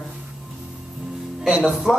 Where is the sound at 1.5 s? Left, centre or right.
Centre.